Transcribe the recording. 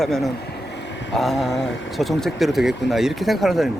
하면은 아, 저 정책대로 되겠구나 이렇게 생각하는 사람이.